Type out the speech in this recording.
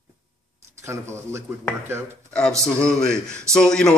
Kind of a liquid workout. Absolutely. So, you know,